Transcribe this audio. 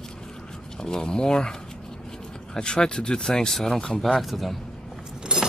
A little more. I try to do things so I don't come back to them.